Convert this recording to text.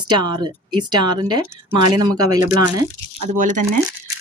Star, ഈ സ്റ്റാറിന്റെ മാല നമുക്ക് available ആണ്. അതുപോലെ തന്നെ.